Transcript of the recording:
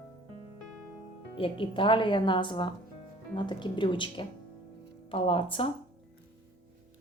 Як Італія назва. На такі брючки. Палаццо.